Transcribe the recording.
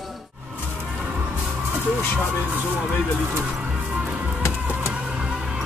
Deus te abençoe, maybe a little.